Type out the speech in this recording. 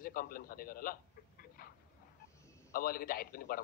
चाहिँ कम्प्लेन खाँदै गर ल। अब अलिकति हाइट पनि बढाउँ।